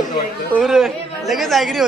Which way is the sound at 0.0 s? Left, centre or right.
Left.